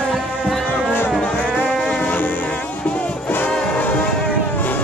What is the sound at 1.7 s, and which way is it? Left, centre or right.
Music, centre.